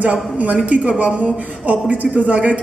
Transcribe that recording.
মানে কি করবো আম্মু, অপরিচিত জায়গায়।